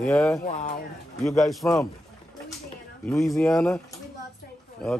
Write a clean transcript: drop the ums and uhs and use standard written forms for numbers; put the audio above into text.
Yeah? Wow. You guys from? Louisiana. Louisiana? We love St. Croix.